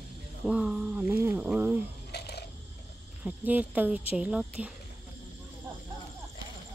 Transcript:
Wow, nó ôi hạt dê từ chế lo tiền.